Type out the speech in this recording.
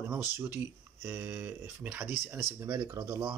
الإمام السيوطي من حديث أنس بن مالك رضي الله.